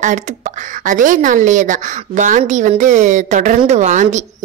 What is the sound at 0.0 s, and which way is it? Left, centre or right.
A woman's voice, right.